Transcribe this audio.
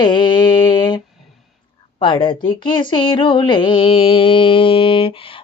పడతికి సిరులే.